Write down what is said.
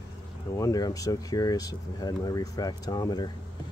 I wonder, I'm so curious if I had my refractometer.